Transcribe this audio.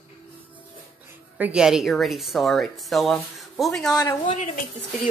Forget it, you already saw it. So, moving on, I wanted to make this video.